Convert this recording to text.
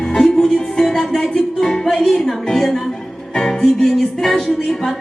И будет все тогда тип-топ, поверь нам, Лена. Тебе не страшен и.